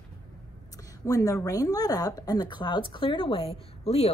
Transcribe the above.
When the rain let up and the clouds cleared away, Leo